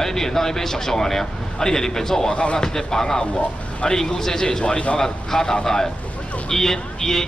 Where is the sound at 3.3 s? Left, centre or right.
Left.